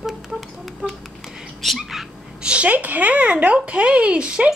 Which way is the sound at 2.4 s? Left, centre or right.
Right.